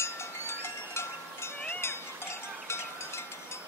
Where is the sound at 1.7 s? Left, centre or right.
Left.